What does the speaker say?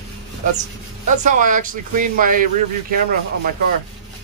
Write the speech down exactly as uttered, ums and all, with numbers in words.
That's, that's how I actually clean my rear view camera on my car.